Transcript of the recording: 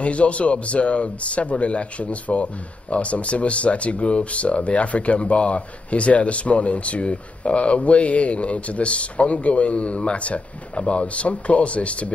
He's also observed several elections for some civil society groups, the African Bar. He's here this morning to weigh in into this ongoing matter about some clauses to be